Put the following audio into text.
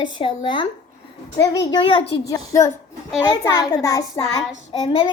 Açalım. Ve videoyu açacağım. Dur. Evet arkadaşlar. Melek.